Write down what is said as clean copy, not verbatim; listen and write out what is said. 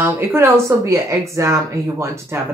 It could also be an exam and you want to have